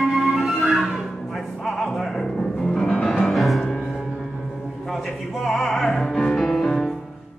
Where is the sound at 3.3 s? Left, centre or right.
Centre.